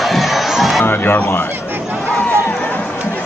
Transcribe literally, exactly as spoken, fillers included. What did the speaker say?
Nine yard line.